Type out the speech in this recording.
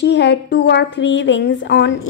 She had 2 or 3 rings on